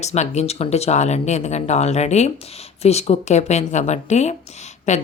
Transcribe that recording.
మగ్గించుకుంటే చాలండి, ఎందుకంటే already fish cook అయిపోయింది కాబట్టి. పెద్ద.